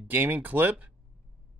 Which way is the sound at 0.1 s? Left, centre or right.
Right.